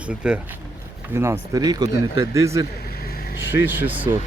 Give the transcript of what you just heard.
Це 12 рік, 1,5 дизель, 6600.